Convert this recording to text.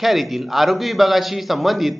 येथील आरोग्य विभागाशी संबंधित.